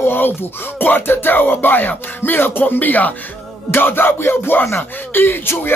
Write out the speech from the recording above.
Waovu, kuwatetea wabaya. Mimi nakwambia ghadhabu ya Bwana ii juu.